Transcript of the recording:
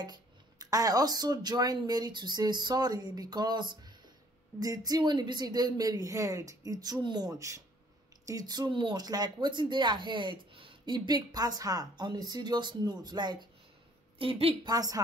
I also join Mary to say sorry because the thing wey e be say dey Mary head, e too much. E too much. Like, wetin dey her head, e big pass her. On a serious note, like, e big pass her.